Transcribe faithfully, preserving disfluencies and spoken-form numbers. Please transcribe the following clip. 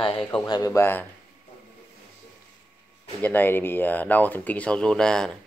Hai không hai ba. Bệnh nhân này thì bị đau thần kinh sau zona này.